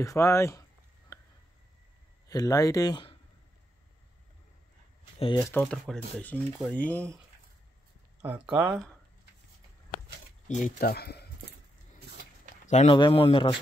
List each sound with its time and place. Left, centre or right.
0.0 s speech: centre
2.2 s speech: centre
5.2 s speech: centre
5.5 s speech: centre
8.2 s speech: centre
10.8 s speech: left
12.6 s speech: left